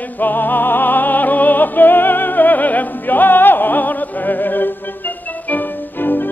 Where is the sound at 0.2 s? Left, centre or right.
Left.